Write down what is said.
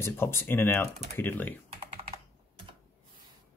As it pops in and out repeatedly.